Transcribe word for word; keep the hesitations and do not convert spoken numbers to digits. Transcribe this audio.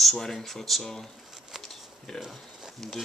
Sweating futsal. Yeah. This.